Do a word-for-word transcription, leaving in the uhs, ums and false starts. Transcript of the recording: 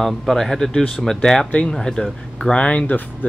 Um, but I had to do some adapting. I had to grind the, the